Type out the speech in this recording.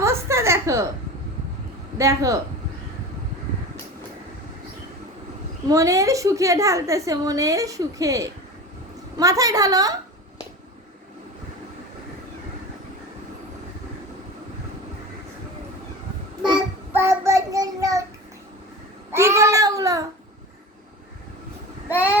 অবস্থা দেখো, দেখো মনের সুখে ঢালতেছে, মনের সুখে। মাথায় ঢালো। কি করলা ওগুলো?